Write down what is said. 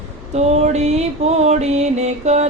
તોડી ફોડીને.